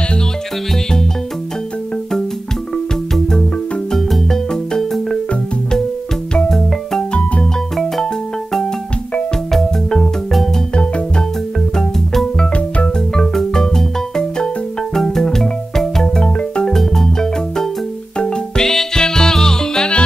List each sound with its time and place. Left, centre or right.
3.9 s music: centre
7.7 s music: centre
9.5 s music: centre
12.1 s music: centre
12.5 s music: left
13.1 s music: centre